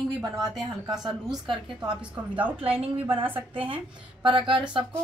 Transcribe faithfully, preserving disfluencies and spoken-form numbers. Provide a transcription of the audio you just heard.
भी बनवाते हैं हल्का सा लूज करके, तो आप इसको विदाउट लाइनिंग भी बना सकते हैं। पर अगर सबको।